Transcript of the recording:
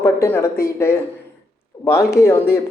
பட்டு நடத்திக்கிட்டு வாழ்க்கையை வந்து.